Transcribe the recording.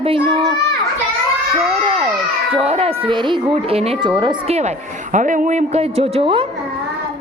બન્યો? ચોરસ. ચોરસ, વેરી ગુડ. એને ચોરસ કહેવાય. હવે હું એમ કહી, જોજો હો.